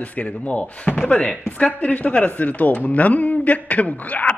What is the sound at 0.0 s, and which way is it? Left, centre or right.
Speech, left.